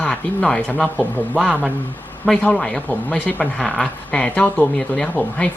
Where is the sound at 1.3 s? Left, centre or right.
Centre.